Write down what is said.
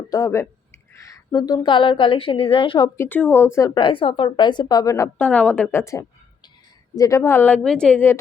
করতে হবে। নতুন colour, collection, design সব কিছু wholesale price, offer প্রাইসে পাবেন আপনারা আমাদের কাছে। যেটা ভালো লাগবে, যে যেটা।